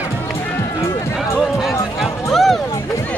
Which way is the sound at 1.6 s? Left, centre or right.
Centre.